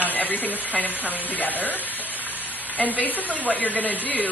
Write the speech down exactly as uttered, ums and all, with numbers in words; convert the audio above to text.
Um, everything is kind of coming together. And basically what you're gonna do